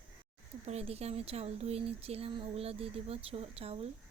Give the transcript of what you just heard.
তারপর এদিকে আমি চাউল ধুয়ে নিচ্ছিলাম, ওগুলো দিয়ে দিব চাউল।